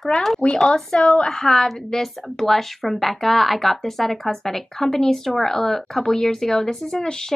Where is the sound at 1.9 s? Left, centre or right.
Centre.